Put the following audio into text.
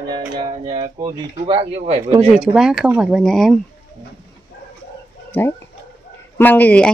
Nhà cô dì chú bác chứ không phải vườn. Cô dì chú bác, không phải vườn nhà em. Đấy. Măng cái gì anh?